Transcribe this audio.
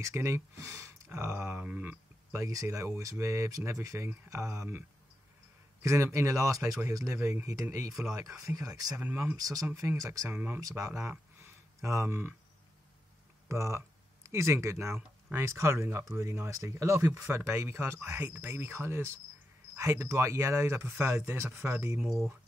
Skinny. Like you see, like all his ribs and everything. Because in the last place where he was living, he didn't eat for like, I think like 7 months or something. It's like 7 months about that. But he's in good now, and he's colouring up really nicely. A lot of people prefer the baby colours. I hate the baby colours. I hate the bright yellows. I prefer this. I prefer the more